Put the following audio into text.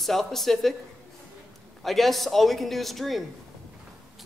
South Pacific. I guess all we can do is dream.